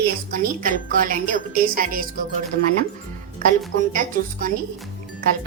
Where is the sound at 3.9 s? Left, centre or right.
Right.